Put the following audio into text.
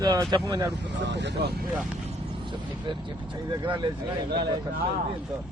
చెప్పమని అడుగుతున్నా. చెప్పు, నీ పేరు చెప్పి. 5 ఎకరాలు వేసినా ఇంత ఖర్చు అయింది, ఇంత.